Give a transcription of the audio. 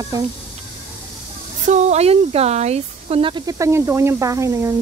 So, ayun guys, kung nakikita nyo doon yung bahay na yun,